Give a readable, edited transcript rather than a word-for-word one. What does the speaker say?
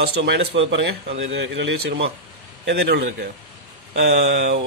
Last -4 பாருங்கள், அந்த இது எழுதி வச்சுக்கணுமா? எந்த இன்டர்வல் இருக்குது?